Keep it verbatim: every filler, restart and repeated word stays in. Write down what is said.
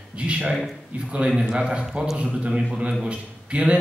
Dzisiaj i w kolejnych latach po to, żeby tę niepodległość pielęgnować.